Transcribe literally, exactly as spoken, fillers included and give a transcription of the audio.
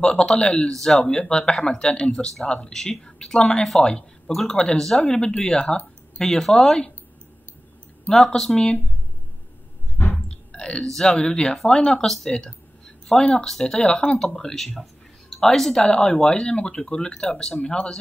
بطلع الزاويه، بعمل tan inverse لهذا الإشي، بتطلع معي phi. بقول لكم بعدين الزاوية اللي بده إياها هي phi ناقص مين؟ الزاوية اللي بدي إياها phi ناقص theta، phi ناقص ثيتا. يلا خلينا نطبق الإشي هذا. I Z على I Y، زي ما قلت لكم الكتاب بسمي هذا.